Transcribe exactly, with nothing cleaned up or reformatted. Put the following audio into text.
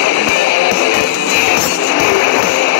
(no speech)